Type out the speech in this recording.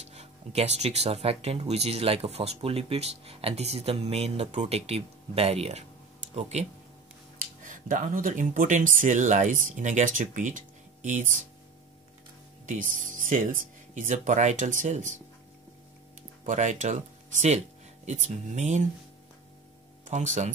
Gastric surfactant, which is like a phospholipids, and this is the main protective barrier. Okay, the another important cell lies in a gastric pit is these cells is a parietal cells. Parietal cell, its main functions.